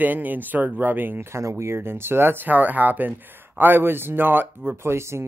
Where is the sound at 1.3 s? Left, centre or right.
Right.